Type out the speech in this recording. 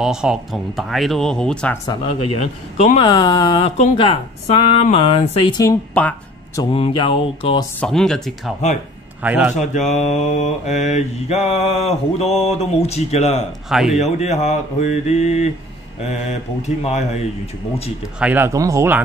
殼同帶都好紮實啦個樣。咁啊，公價34,800，仲有個筍嘅折扣。係啦。確實就而家好多都冇折嘅啦。我哋有啲客去啲鋪貼買係完全冇折嘅。係啦，咁好難。